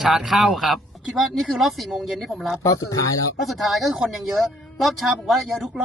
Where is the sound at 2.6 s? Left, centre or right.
Left.